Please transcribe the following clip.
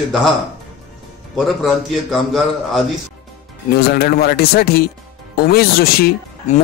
10 परप्रांतीय कामगार आधीच. न्यूज 100 मराठीसाठी उमेश जोशी.